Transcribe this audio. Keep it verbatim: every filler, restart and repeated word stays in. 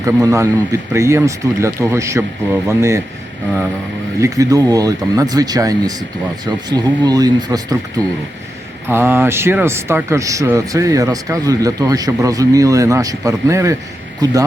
Комунальному підприємству для того, щоб вони е, ліквідовували там надзвичайні ситуації, обслуговували інфраструктуру. А ще раз також е, це я розказую для того, щоб розуміли наші партнери, куди.